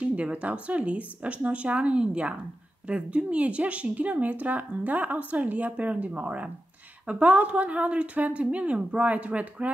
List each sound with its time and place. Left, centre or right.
0.0 s speech: right